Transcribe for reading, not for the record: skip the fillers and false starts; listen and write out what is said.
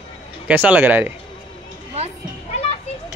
कैसा लग रहा है रे?